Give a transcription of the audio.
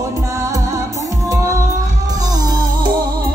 ណាបង។